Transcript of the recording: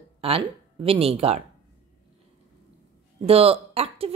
and vinegar. The activity.